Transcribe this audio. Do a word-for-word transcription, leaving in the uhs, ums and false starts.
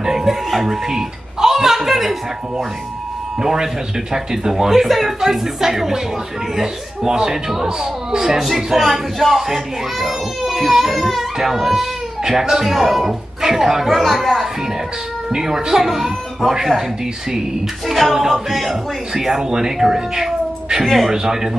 I repeat. Oh my This is an goodness. attack warning. NORAD has detected the launch of thirteen nuclear missiles at East Los Angeles, San Jose, San Diego, Houston, Dallas, Jacksonville, Chicago, Phoenix, New York City, Washington, D C, Philadelphia, Seattle, and Anchorage. Should you reside in